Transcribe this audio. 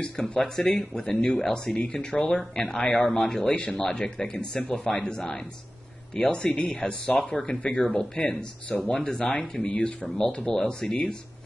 Complexity with a new LCD controller and IR modulation logic that can simplify designs. The LCD has software configurable pins, so one design can be used for multiple LCDs.